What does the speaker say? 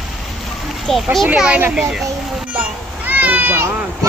કશું લેવાય નથી.